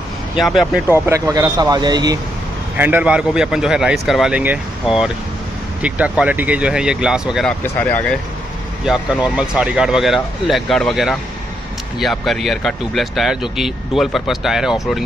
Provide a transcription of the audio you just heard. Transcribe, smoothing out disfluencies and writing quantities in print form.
यहाँ पे अपनी टॉप रैक वगैरह सब आ जाएगी। हैंडल बार को भी अपन जो है राइज करवा लेंगे और ठीक ठाक क्वालिटी के जो है ये ग्लास वगैरह आपके सारे आ गए। ये आपका नॉर्मल साड़ी गार्ड वगैरह, लेग गार्ड वगैरह। ये आपका रियर का ट्यूबलेस टायर जो कि dual purpose tyre है, ऑफ रोडिंग।